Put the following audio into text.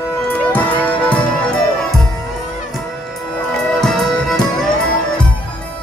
(no speech)